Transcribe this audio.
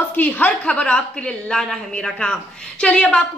की हर खबर आपके लिए लाना है मेरा काम। चलिए अब आपको।